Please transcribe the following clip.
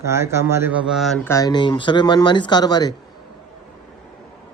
काय काम आले बाबा आणि काय नाही, सगळे मनमानीच कारभार आहे.